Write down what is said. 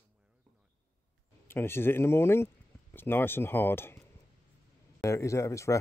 And this is it in the morning. It's nice and hard. There it is out of its wrapper.